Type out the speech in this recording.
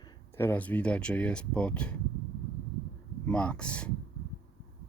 Teraz widać, że jest pod max.